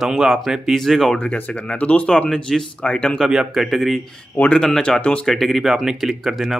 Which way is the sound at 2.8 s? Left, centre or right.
Left.